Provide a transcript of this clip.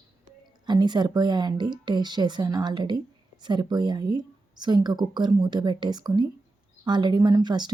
అన్నీ సరిపోయాయండి, టేస్ట్ చేశాను already, సరిపోయాయి. So ఇంకా కుక్కర్ మూత పెట్టేసుకుని ఆల్రెడీ మనం ఫస్ట్.